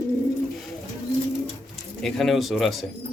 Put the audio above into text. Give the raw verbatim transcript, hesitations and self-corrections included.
এখানেও চোর আছে।